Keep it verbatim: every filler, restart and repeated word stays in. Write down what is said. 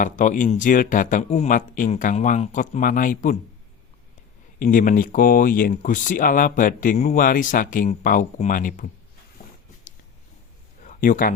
Warta Injil dhateng umat ingkang wangkot manahipun. Inggih menika yen Gusti Allah badhe ngluwari saking paukumanipun. Yohanes.